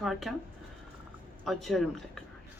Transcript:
Yaparken açarım tekrar.